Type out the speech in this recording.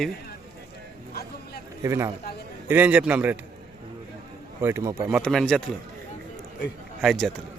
ఇవి నాలుగు. ఇవేం చెప్పినాం రేటు? 1.30. మొత్తం ఎన్ని జతలు? 5 జతలు.